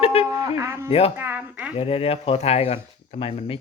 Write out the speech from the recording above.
อำ เดี๋ยว กำอะ เดี๋ยว เดี๋ยว เดี๋ยว พอทายก่อน ทำไมมันไม่